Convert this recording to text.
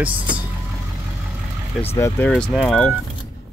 Is that there is now